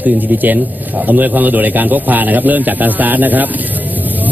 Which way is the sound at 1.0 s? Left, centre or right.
Right.